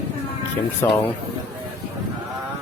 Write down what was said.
เข็มสอง